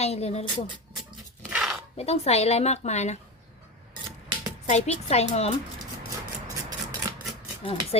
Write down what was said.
เลยนะทุกคน ไม่ต้องใส่อะไรมากมายนะ ใส่พริกใส่หอม ใส่